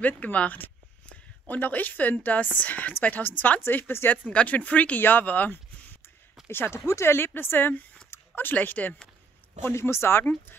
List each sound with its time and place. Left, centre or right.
0.0 s a woman's voice: left
3.6 s speech: left
4.3 s a woman's voice: left
5.5 s a sound: left
6.4 s speech: left
8.1 s a sound: left
8.5 s a woman's voice: left
9.6 s speech: left